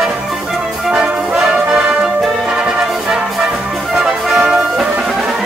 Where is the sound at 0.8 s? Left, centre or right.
Centre.